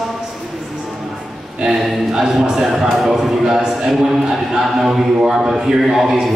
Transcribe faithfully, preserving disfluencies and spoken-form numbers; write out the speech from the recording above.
And I just want to say I'm proud of both of you guys. Edwin, I did not know who you are, but hearing all these